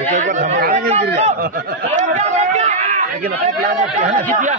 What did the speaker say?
एक बार धमका देंगे गिर जाएगा, लेकिन अपने प्लेयर लोग क्या है ना।